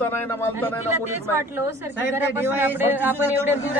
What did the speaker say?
नाही ना मालता नाही ना कोणीच तिला तेच नाही. वाटलं हो सर की घरापासून आपण एवढ्या दूर.